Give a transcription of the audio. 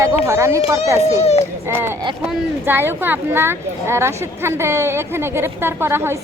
হয়রানি করতে আছে। এখন যাই হোক, আপনার রাশেদ খান এখানে গ্রেপ্তার করা হয়েছে।